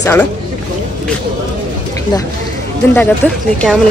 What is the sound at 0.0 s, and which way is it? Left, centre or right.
Speech, centre.